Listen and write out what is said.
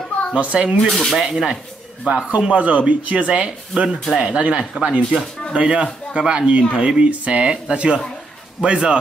Nó sẽ nguyên một bẹ như này và không bao giờ bị chia rẽ đơn lẻ ra như này. Các bạn nhìn chưa? Đây nhá, các bạn nhìn thấy bị xé ra chưa? Bây giờ.